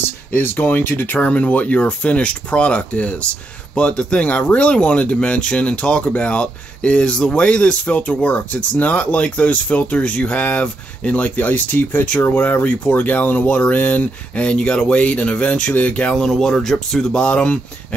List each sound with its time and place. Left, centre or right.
0.3 s speech: left
1.1 s speech: left
16.0 s speech: centre